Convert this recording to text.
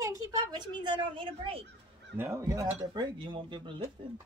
Can't keep up, which means I don't need a break. No, you got to have that break. You won't be able to lift it.